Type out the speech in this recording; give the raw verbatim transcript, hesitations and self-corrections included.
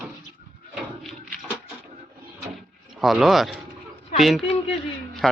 হলো আর তিন তিন কেজি।